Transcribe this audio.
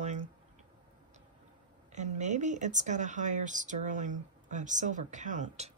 And maybe it's got a higher sterling silver count.